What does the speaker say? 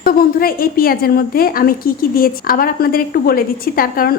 তো বন্ধুরা, এই পেঁয়াজের মধ্যে আমি কি কি দিয়েছি আবার আপনাদের একটু বলে দিচ্ছি, তার কারণ